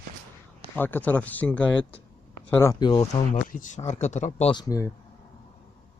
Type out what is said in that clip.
Arka taraf için gayet ferah bir ortam var. Hiç arka taraf basmıyor.